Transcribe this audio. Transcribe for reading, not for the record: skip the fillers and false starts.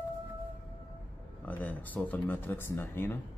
هذا صوت ال matrix الحين.